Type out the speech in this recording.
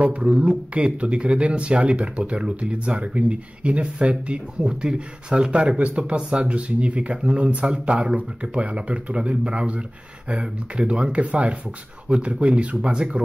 Proprio lucchetto di credenziali per poterlo utilizzare. Quindi in effetti saltare questo passaggio significa non saltarlo, perché poi all'apertura del browser, credo anche Firefox, oltre quelli su base Chrome,